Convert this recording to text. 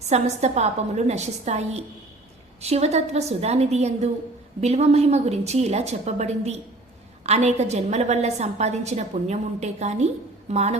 సమస్త పాపములు నశిస్తాయి. శివతత్వ సుధానిధి యందు బిల్వమహిమ గురించి ఇలా చెప్పబడింది. అనేక జన్మల వల్ల సంపాదించిన పుణ్యముంటే కాని మానవ.